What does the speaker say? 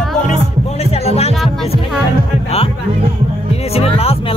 Ha? Tini sini last mela.